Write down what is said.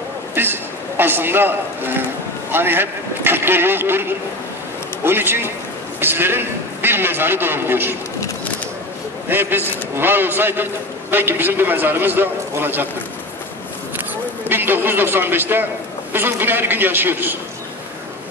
Biz aslında hani hep Kürtler yoktur. Onun için bizlerin bir mezarı da olmuyor. Eğer biz var olsaydık belki bizim bir mezarımız da olacaktı. 1995'te biz o günü her gün yaşıyoruz.